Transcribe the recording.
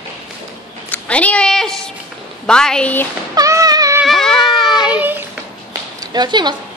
Anyways, bye. Bye. Yog.